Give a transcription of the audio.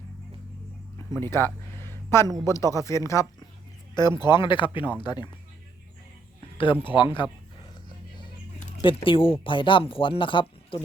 มื้อนี้ก็ พันอุบลต่อเกษตรครับ เติมของกันเลยครับพี่น้องตอนนี้ เติมของครับ เป็นติวไผ่ด้ามขวัญนะครับตัว